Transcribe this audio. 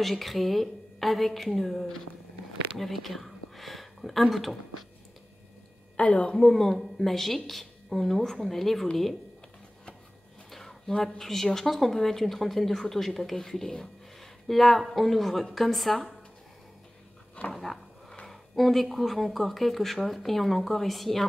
J'ai créé avec un bouton. Alors, moment magique, on ouvre, on a les volets. On a plusieurs, je pense qu'on peut mettre une trentaine de photos, j'ai pas calculé. Là, on ouvre comme ça. Voilà. On découvre encore quelque chose et on a encore ici un.